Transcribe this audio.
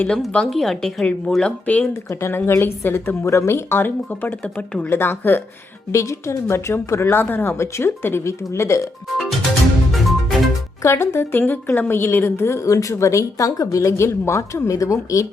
மேலும் வங்கி அட்டைகள் மூலம் பேருந்து கட்டணங்களை செலுத்தும் முறைமை அறிமுகப்படுத்தப்பட்டுள்ளதாக டிஜிட்டல் மற்றும் பொருளாதார அமைச்சு தெரிவித்துள்ளது. கடந்த திங்கட்கிழமையிலிருந்து இன்று வரை தங்க விலையில் மாற்றம் எதுவும்.